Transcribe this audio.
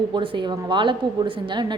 போட்டு செய்வாங்க. வாழைப்பூ போட்டு செஞ்சாலும் இன்னும்.